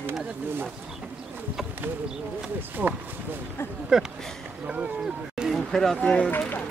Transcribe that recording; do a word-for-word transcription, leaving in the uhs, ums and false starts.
Xêr hatin.